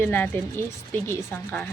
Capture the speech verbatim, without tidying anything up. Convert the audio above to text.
Natin is tigi isang kaha.